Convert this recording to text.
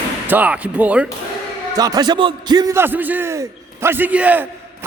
자, 김폴. 자, 다시 한번 기회입니다. 스매싱. 다시 기회.